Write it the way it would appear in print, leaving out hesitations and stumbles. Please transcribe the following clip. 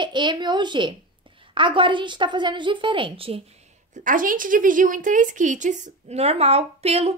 M ou G. Agora, a gente tá fazendo diferente. A gente dividiu em 3 kits, normal, pelo